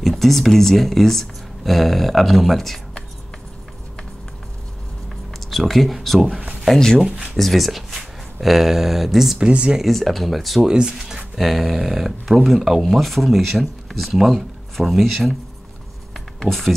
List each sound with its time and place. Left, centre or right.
0.0 s speech: centre
5.5 s speech: centre
9.4 s speech: right
9.8 s speech: centre
10.7 s speech: centre
11.3 s speech: centre
16.3 s speech: centre